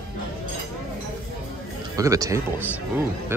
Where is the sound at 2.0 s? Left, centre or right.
Centre.